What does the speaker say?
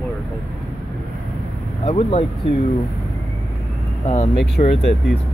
I would like to make sure that these